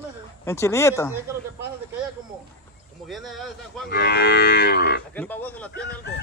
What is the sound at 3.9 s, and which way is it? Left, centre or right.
Livestock, left.